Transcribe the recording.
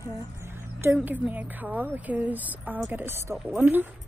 Don't give me a car because I'll get it stolen.